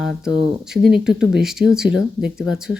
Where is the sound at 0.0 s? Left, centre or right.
Centre.